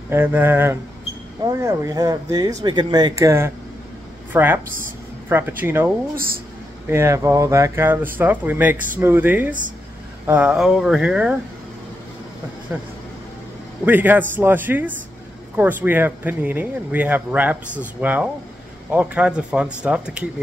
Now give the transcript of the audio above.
And then, oh yeah, we have these. We can make fraps, frappuccinos. We have all that kind of stuff. We make smoothies. Over here, we got slushies. Of course, we have panini and we have wraps as well. All kinds of fun stuff to keep me